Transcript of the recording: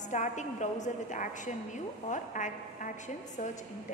Starting browser with action view or action search intent.